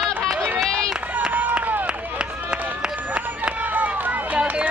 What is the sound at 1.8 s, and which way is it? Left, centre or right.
Run, right.